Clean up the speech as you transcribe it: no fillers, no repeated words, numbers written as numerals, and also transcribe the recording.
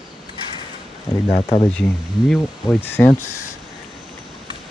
Ali datada de 1800.